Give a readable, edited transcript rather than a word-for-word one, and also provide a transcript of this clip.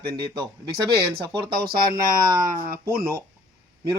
Dito. Ibig sabihin, sa 4,000 na puno, meron